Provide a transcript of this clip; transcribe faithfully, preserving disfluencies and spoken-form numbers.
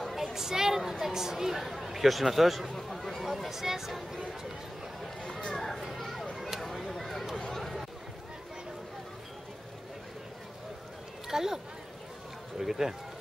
Εξαίρετο ταξί. Ποιος είναι αυτός; Ο Οδυσσέας Ανδρούτσος. Καλό. Τρώγεται.